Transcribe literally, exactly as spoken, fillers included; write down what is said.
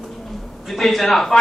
밑에 있잖아.